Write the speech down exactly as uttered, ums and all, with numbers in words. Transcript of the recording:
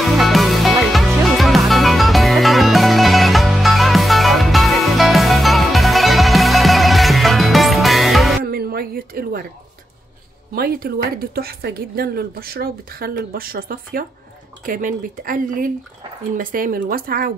فيها تماما. like و share وصلوا على النبي. من مية الورد. مية الورد تحفة جدا للبشرة، وبتخلي البشرة صافية، كمان بتقلل المسام الواسعة.